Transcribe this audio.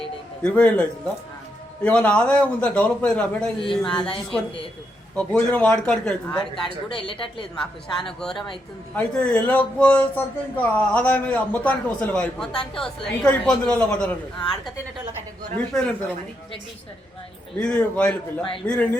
20 ఏళ్ళు అవుతుందా? ఏమైనా ఆదాయం ఉందా? డెవలప్ అయ్యారా మేడం? ఏం ఆదాయం తీసుకొని ఏం లేదు. భోజనం వాడికాడికి అవుతుందా? ఆడికాడికి కూడా వెళ్ళేటట్లేదు, మాకు చాలా ఘోరం అవుతుంది. అయితే వెళ్ళకపోయేసరికి ఇంకా ఆదాయం మొత్తానికి వస్తలేవా ఇప్పుడు? మొత్తానికే వస్తలేదు. ఇంకా ఇబ్బందులలో పడ్డారండి. ఆడక తినేటోళ్ళకంటే ఘోరం. మీ పేరేం పేరమ్మా? జగదీశ్వరి. మీది వాయిల పిల్ల. మీరు ఎన్ని